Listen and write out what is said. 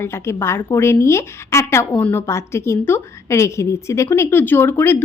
জলটাকে বার করে নিয়ে একটা অন্য পাত্রে কিন্তু রেখে দিচ্ছি। দেখুন একটু জোর করে।